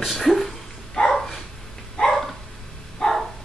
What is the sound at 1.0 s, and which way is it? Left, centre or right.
Dog, centre.